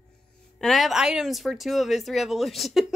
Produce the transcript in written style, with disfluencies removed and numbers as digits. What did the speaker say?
And I have items for 2 of his 3 evolutions.